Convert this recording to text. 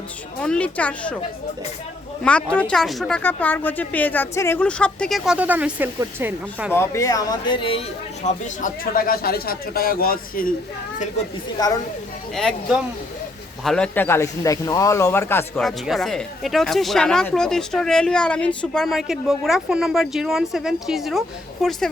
Only 400, মাত্র 400 টাকা পার গজে পেয়ে যাচ্ছেন। এগুলো সব থেকে কত দামে সেল করছেন আপনারা? সবে আমাদের এই সবই 700 টাকা, 750 টাকা গজ সেল করতেছি, কারণ একদম ভালো একটা কালেকশন দেখেন, অল ওভার কাজ করা, ঠিক আছে? এটা হচ্ছে শ্যামা cloth store, railway Alamin super market, Bogura. Phone number 0173047।